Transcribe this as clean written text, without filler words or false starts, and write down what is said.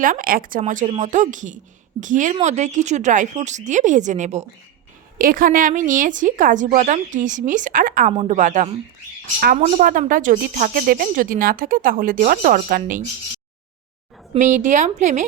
দিলাম 1 চামচের মতো ঘি। ঘিয়ের মধ্যে কিছু ড্রাই ফ্রুটস দিয়ে ভেজে নেব। এখানে আমি নিয়েছি কাজু বাদাম, কিশমিশ আর আমন্ড বাদাম। আমন্ড বাদামটা যদি থাকে দেবেন, যদি না থাকে তাহলে দেওয়ার দরকার নেই। মিডিয়াম ফ্লেমে।